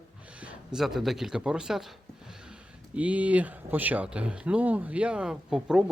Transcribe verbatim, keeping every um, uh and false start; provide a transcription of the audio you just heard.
Взяти декілька поросят і почати. Ну, я попробую.